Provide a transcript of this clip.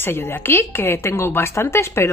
Sello de aquí, que tengo bastantes, pero